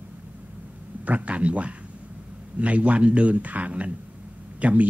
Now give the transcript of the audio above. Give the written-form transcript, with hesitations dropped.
ประกันว่า ในวันเดินทางนั้น จะมี